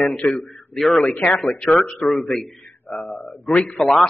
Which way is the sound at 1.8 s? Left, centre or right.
Left.